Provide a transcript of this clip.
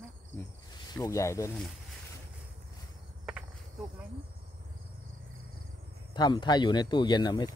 ลูกใหญ่ด้วยนั่นน่ะ สุกไหม ถ้าอยู่ในตู้เย็นอ่ะไม่